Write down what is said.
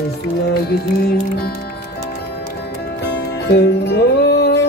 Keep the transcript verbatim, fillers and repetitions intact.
Like a dream. And